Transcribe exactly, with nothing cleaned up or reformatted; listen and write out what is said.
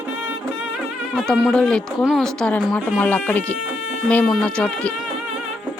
మా తమ్ముడు వాళ్ళు ఎత్తుకొని వస్తారనమాట మళ్ళీ అక్కడికి, మేమున్న చోటుకి.